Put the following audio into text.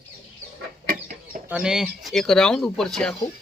અને એક રાઉન્ડ ઉપર છે આખું.